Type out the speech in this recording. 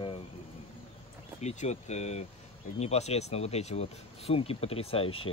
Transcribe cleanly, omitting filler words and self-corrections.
Плетет непосредственно вот эти вот сумки потрясающие.